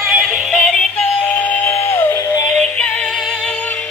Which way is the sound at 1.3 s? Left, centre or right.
Left.